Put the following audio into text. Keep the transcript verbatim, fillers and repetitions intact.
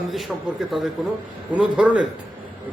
সম্পর্কে তাদের কোনো কোনো ধরনের।